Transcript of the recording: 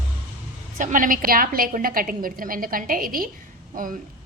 So మనం ఇక్కడ gap లేకుండా కటింగ్ పెడుతున్నాం, ఎందుకంటే ఇది.